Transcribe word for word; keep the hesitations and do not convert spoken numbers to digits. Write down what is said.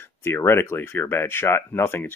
Theoretically, if you're a bad shot, nothing is